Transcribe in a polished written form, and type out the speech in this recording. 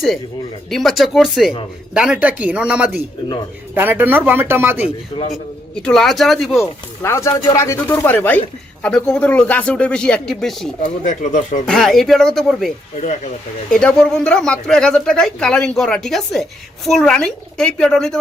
জি, full running. ডিম বাচ্চা করছে। হ্যাঁ ভাই। ডানেরটা কি নর না মাদি? নর। ডানেরটা নর, বামেরটা মাদি। একটু লাড়াচাড়া দিব, লাড়াচাড়া দিয়ে ওর আগে তো দৌড় পারে ভাই। আপনি কবুতর হলো গাছে উঠে বেশি অ্যাক্টিভ বেশি। তারপর দেখলো দর্শক। হ্যাঁ, এই পেয়ারটা কত পড়বে? এটা 1000 টাকা। এটা পড়বে বন্ধুরা মাত্র 1000 টাকায়, কালারিং করা, ঠিক আছে, ফুল রানিং। এই পেয়ারটা নিতে।